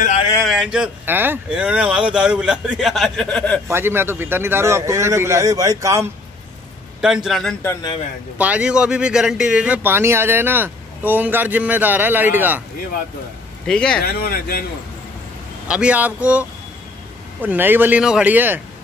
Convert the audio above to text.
अरे हैं? इन्होंने हमारे को दारू पिला दिया आज। पाजी मैं तो पीता नहीं दारू, अब तुमने पी लिया। भाई काम टन चलान टन है। पाजी को अभी भी गारंटी दे दी, पानी आ जाए ना तो ओमकार जिम्मेदार है लाइट का। ये बात तो है, ठीक है, जेन्युइन है, जेन्युइन। अभी आपको वो नई बलेनो खड़ी है।